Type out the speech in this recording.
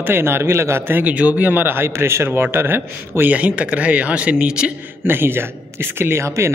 NRV लगाते हैं कि जो भी हमारा high pressure water है वो यहीं तक रहे, यहाँ से नीचे नहीं जाए। इसके लिए यहाँ पे।